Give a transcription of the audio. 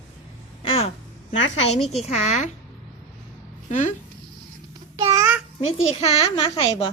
อ้าวหมาไข่มีกี่ขา หืม มีกี่ขาหมาไข่บ่